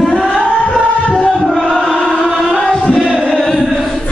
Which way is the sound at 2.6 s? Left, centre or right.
Centre.